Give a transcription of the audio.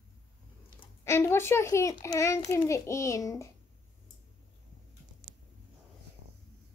And wash your hands in the end.